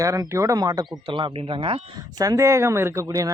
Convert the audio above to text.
கேரண்டியோட மாட்டை கொடுத்துடலாம் அப்படின்றாங்க. சந்தேகம் இருக்கக்கூடிய.